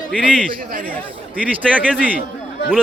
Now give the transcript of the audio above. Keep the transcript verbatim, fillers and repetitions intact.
তিরিশ তিরিশ টাকা কেজি। মূলো।